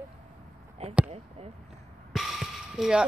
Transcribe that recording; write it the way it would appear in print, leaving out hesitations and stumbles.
F, F, F. Ja.